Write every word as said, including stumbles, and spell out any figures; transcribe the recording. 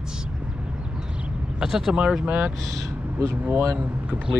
I thought the Myers Max was one complete.